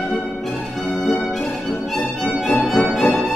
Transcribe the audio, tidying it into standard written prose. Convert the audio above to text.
(no speech)